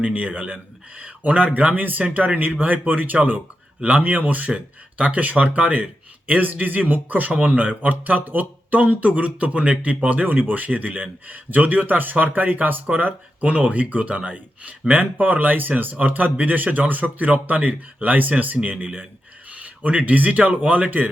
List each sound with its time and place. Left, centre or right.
0.0 s speech: right